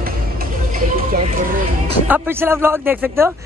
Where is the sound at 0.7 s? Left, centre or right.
Right.